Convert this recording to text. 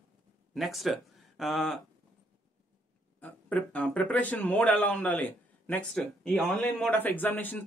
Next preparation mode ఎలా ఉండాలి, next ఈ online mode of examination.